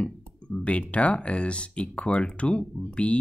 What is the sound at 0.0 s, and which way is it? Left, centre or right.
Speech, left.